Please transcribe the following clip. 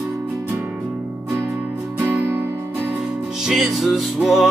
Jesus.